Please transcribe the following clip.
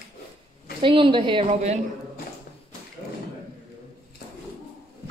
Thing under here, Robin.